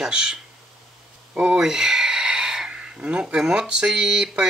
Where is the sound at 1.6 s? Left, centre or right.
Centre.